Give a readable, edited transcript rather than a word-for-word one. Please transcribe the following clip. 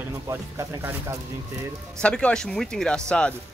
Ele não pode ficar trancado em casa o dia inteiro. Sabe o que eu acho muito engraçado?